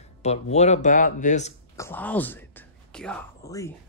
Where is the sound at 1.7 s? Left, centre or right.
Centre.